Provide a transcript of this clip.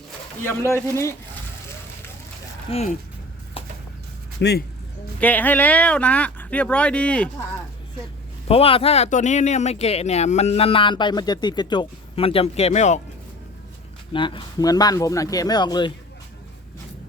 เอี่ยมเลยทีนี้ นี่ แกะให้แล้วนะฮะเรียบร้อยดี เพราะว่าถ้าตัวนี้เนี่ยไม่แกะเนี่ย มันนานๆไปมันจะติดกระจก มันจะแกะไม่ออกนะเหมือนบ้านผมนะแกะไม่ออกเลย